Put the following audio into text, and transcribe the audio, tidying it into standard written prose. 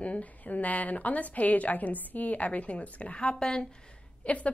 And then on this page, I can see everything that's going to happen. If the